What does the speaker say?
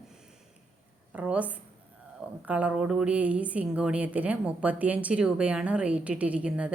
Rose കളറോടുകൂടിയ ഈ സിങ്കോണിയത്തിന് 35 രൂപയാണ് rate ഇട്ടിരിക്കുന്നത്.